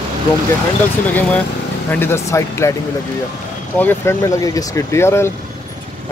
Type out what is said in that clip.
Chrome के handles भी लगे हुए हैं एंड इधर साइड क्लैडिंग भी लगी हुई है। तो आगे फ्रंट में लगेगी इसकी DRL।